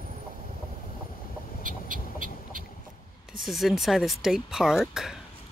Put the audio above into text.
This is inside the state park.